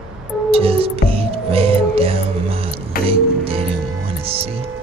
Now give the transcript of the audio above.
Just peed, ran down my leg, didn't wanna see.